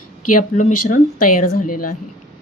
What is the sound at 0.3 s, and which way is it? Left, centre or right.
A woman's voice, left.